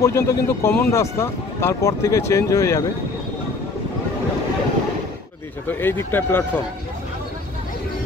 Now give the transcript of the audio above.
পর্যন্ত কিন্তু কমন রাস্তা, তারপর থেকে চেঞ্জ হয়ে যাবে। দিয়েছে তো এই দিকটায় প্ল্যাটফর্ম।